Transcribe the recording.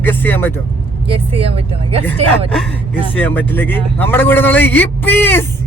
Guess ചെയ്യാൻ പറ്റുമോ? Guess ചെയ്യാൻ പറ്റുന്ന, ഗസ് ചെയ്യാൻ പറ്റും. ഗസ് ചെയ്യാൻ പറ്റില്ലെങ്കിൽ നമ്മുടെ കൂടെ ഈ പീസ്.